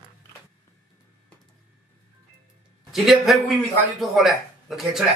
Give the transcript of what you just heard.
今天排骨玉米汤就做好了，能开吃了。